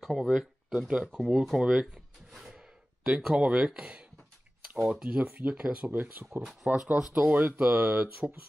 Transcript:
Kommer væk, den der kommode kommer væk, den kommer væk, og de her fire kasser væk, så kunne der faktisk også stå et to.